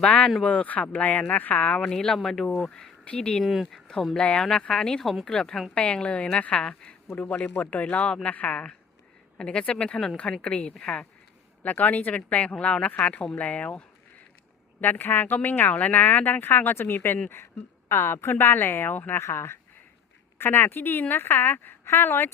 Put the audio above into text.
บ้านเวิลด์คลับแลนด์นะคะ วันนี้เรามาดูที่ดินถมแล้วนะคะ อันนี้ถมเกือบทั้งแปลงเลยนะคะมาดูบริบทโดยรอบนะคะ อันนี้ก็จะเป็นถนนคอนกรีตค่ะ แล้วก็นี่จะเป็นแปลงของเรานะคะ ถมแล้ว ด้านข้างก็ไม่เหงาแล้วนะ ด้านข้างก็จะมีเป็นเพื่อนบ้านแล้วนะคะ ขนาดที่ดินนะคะ